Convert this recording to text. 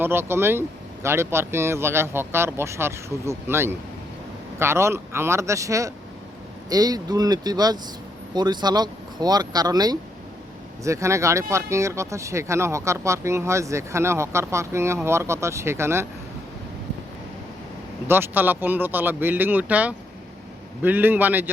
রকমেই গাড়ি পার্কিংয়ের জায়গায় হকার বসার সুযোগ নাই। কারণ আমার দেশে এই দুর্নীতিবাজ পরিচালক হওয়ার কারণেই যেখানে গাড়ি পার্কিংয়ের কথা সেখানে হকার পার্কিং হয়, যেখানে হকার পার্কিং হওয়ার কথা সেখানে 10তলা 15তলা বিল্ডিং উঠা বিল্ডিং বাণিজ্য।